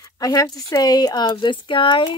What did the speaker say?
I have to say, this guy.